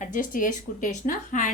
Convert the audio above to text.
Adjust చేసి కుట్టేసిన. Hand.